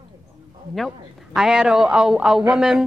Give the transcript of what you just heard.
Nope. I had a woman.